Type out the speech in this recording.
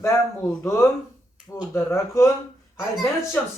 Ben buldum. Burada rakun. Hayır, ben açacağım.